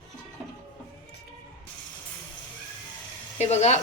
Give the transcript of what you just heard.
हे बघा.